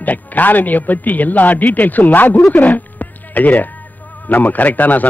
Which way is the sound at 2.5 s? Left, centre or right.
Left.